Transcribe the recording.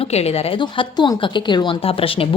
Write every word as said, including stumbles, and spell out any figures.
ಕೇಳಿದ್ದಾರೆ. ಅದು ಹತ್ತು ಅಂಕಕ್ಕೆ ಕೇಳುವಂತಹ ಪ್ರಶ್ನೆ.